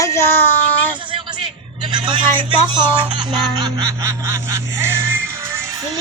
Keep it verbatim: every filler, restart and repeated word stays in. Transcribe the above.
Hi guys! Kakain po ako ng.